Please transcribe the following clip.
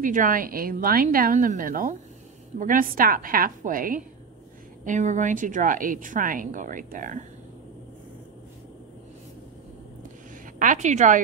Be drawing a line down the middle. We're going to stop halfway and we're going to draw a triangle right there. After you draw